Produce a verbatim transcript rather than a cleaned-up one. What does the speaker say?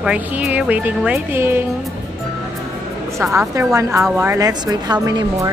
We're here, waiting, waiting. So after one hour, let's wait how many more.